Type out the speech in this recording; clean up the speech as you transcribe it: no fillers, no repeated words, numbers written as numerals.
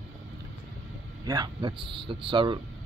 Yeah, that's our.